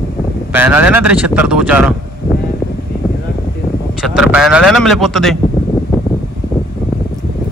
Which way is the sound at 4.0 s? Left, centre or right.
Centre.